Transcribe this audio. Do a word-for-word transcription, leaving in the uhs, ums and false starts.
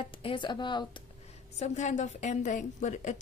Is about some kind of ending, but it